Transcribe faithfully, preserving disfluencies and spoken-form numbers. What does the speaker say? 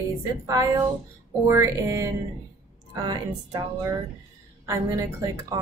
Zip file or in uh, installer. I'm going to click on.